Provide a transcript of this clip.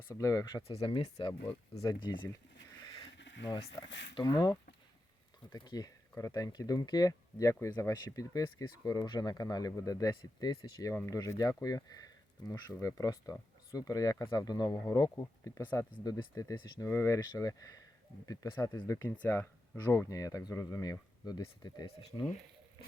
Особливо, якщо це за місце або за дізель. Ну, ось так. Тому такі коротенькі думки. Дякую за ваші підписки. Скоро вже на каналі буде 10 тисяч. Я вам дуже дякую, тому що ви просто супер. Я казав до Нового року підписатись до 10 тисяч, але ви вирішили підписатись до кінця жовтня, я так зрозумів, до 10 тисяч. Ну,